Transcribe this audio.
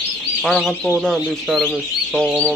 Qoraqalpoqdan do'stlarimiz sog' omon.